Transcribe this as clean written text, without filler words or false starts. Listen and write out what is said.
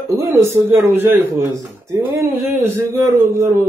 وين السيجار وجايفه؟ وين جاي السيجار؟